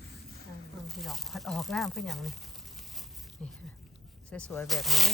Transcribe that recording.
เบิ่งพี่น้องมันออกงามคือหยังนี่ นี่ สวยๆแบบนี้